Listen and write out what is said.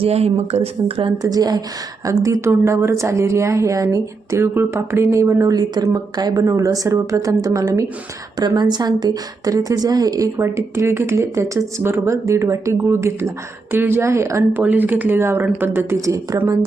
जे आहे मकर संक्रांत जे आहे अगदी तोंडावरच आलेली आहे आणि तिळगुळ पापडी नाही बनवली तर मग काय बनवलं? सर्वप्रथम तुम्हाला मी प्रमाण सांगते. तर इथे जे आहे एक वाटी तीळ घेतले, त्याच्याच बरोबर 1.5 वाटी गूळ घेतला. तीळ जे आहे अनपॉलिश घेतले गावरान पद्धतीचे. प्रमाण.